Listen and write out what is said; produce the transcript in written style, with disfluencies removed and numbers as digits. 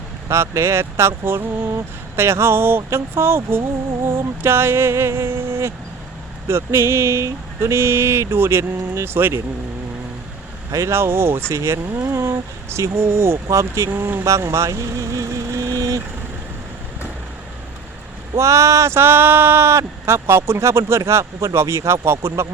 ตากแดดตากฝน แต่เฮายังเฝ้าภูมิใจ เลือกนี้ตัวนี้ดูเด่นสวยเด่น ให้เราสิเห็น สิฮู้ความจริงบ้างไหม ว่าซานครับขอบคุณครับเพื่อนๆครับเพื่อนๆบอวีครับขอบคุณมาก